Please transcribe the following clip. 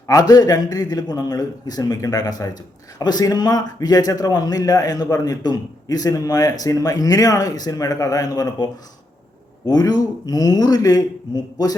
അത് രണ്ട് രീതിയിൽ ഗുണങ്ങൾ ഈ സിനിമയ്ക്ക് ഉണ്ടാക്കാൻ സാധിച്ചു. അപ്പോൾ സിനിമ വിചാരിച്ചത്ര വന്നില്ല എന്ന് പറഞ്ഞിട്ടും ഈ സിനിമ ഇങ്ങനെയാണ് ഈ സിനിമയുടെ കഥ എന്ന് പറഞ്ഞപ്പോൾ ഒരു 100-ൽ 30%